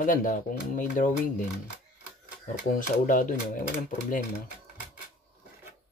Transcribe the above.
Maganda kung may drawing din or kung sa ulado nyo, eh walang problema.